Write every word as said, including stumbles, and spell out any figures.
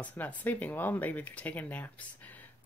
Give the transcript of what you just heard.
Also not sleeping well. Maybe they're taking naps.